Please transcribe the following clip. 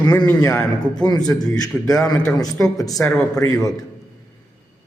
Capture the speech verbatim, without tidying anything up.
Ми міняємо, купуємо задвижку діаметром сто під сервопривод.